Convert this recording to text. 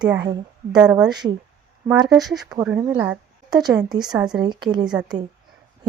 आहे. दरवर्षी मार्गशीर्ष पौर्णिमेला दत्त जयंती साजरी केली जाते.